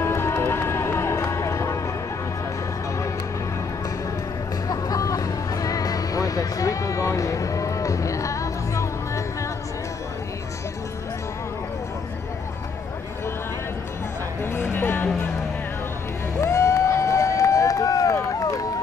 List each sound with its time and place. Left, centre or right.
0.0 s music: left
4.6 s music: left
14.6 s music: centre
16.3 s run: left